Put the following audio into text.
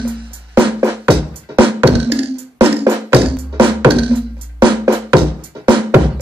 (no speech)